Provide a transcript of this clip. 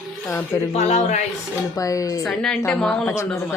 పెరుగు, ఉల్లిపాయ, సండే అంటే మామూలుగా ఉండదు.